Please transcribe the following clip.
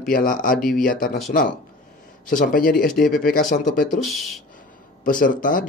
Piala Adiwiyata Nasional. Sesampainya di SD PPK Santo Petrus, peserta